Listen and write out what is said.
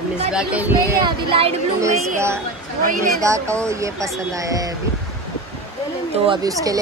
मिसबा के लिए, light blue. Misbah को ये पसंद आया है अभी, तो अभी उसके लिए।